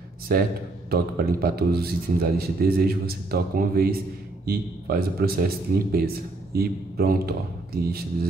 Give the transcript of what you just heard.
Certo? Toque para limpar todos os itens da lista de desejo, você toca uma vez e faz o processo de limpeza. E pronto, ó, lista de